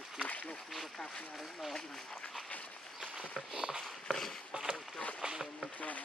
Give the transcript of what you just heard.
គេឆ្លុះគ្នារកាប់គ្នារឹងដបហ្នឹងអាមួយចតមួយមួយចត។